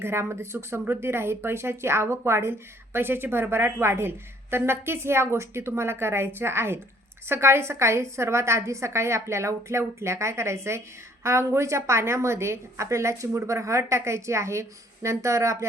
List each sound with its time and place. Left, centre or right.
0.0 s a woman's voice: right